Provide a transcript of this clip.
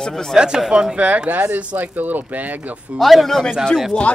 That's a fun fact. That is like the little bag of food. I don't know, man. Did you watch?